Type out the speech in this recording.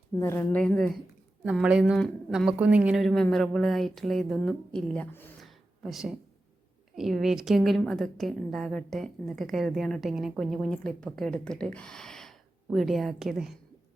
എന്താ പറയണ്ടത്, നമ്മളൊന്നും നമുക്കൊന്നും ഇങ്ങനെ ഒരു മെമ്മറബിൾ ആയിട്ടുള്ള ഇതൊന്നും ഇല്ല. പക്ഷേ ഇവർക്കെങ്കിലും അതൊക്കെ ഉണ്ടാകട്ടെ എന്നൊക്കെ കരുതിയാണ് കേട്ടോ ഇങ്ങനെ കുഞ്ഞു കുഞ്ഞു ക്ലിപ്പൊക്കെ എടുത്തിട്ട് വീഡിയോ ആക്കിയത്.